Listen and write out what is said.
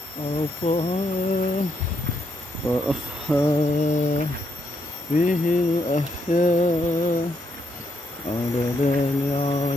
أعطى وأخفى به الأحياء عدد.